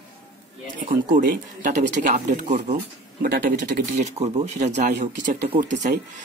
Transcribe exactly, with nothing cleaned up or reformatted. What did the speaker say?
এখন করে ডাটাবেসটাকে আপডেট করব বা ডাটাবেসটাকে ডিলিট করব, সেটা যাই হোক কিছু একটা করতে চাই।